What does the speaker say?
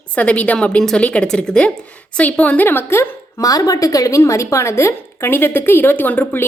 அப்படின்னு சொல்லி கிடச்சிருக்குது. ஸோ இப்போ வந்து நமக்கு மாறுபாட்டு கெழுவின் மதிப்பானது கணிதத்துக்கு 21.